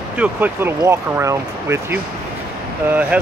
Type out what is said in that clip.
Do a quick little walk around with you. Has